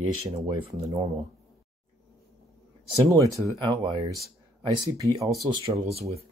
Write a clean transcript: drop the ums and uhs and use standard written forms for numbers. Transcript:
Away from the normal. Similar to outliers, ICP also struggles with